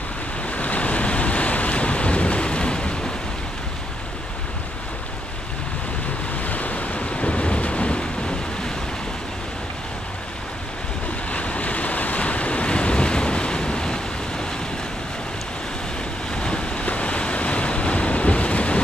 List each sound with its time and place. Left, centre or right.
0.5 s waves: left
6.4 s waves: left
11.3 s waves: left
16.3 s waves: left